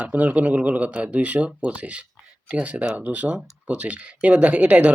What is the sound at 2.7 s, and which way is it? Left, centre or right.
Speech, centre.